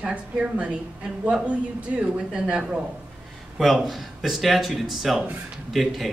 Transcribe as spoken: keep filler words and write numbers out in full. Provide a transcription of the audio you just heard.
Taxpayer money, and what will you do within that role? Well, the statute itself dictates.